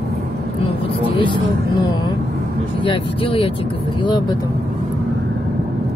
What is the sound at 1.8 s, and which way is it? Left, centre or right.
A woman's voice, centre.